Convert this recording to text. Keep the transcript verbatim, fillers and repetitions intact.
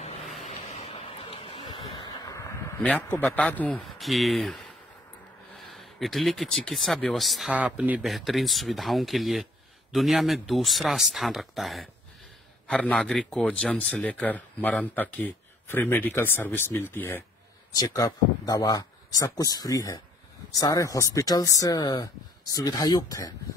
मैं आपको बता दूं कि इटली की चिकित्सा व्यवस्था अपनी बेहतरीन सुविधाओं के लिए दुनिया में दूसरा स्थान रखता है। हर नागरिक को जन्म से लेकर मरण तक की free medical service मिलती है। चेकअप, दवा सब कुछ फ्री है। सारे हॉस्पिटल्स सुविधायुक्त है।